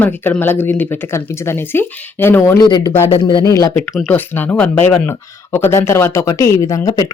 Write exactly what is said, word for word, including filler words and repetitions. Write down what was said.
మనకి ఇక్కడ మళ్ళీ గ్రీన్ పెడితే కనిపించదు అనేసి నేను only red border మీదనే ఇలా పెట్టుకుంటూ వస్తున్నాను. One by one, ఒకదాని తర్వాత ఒకటి ఈ విధంగా పెట్టు.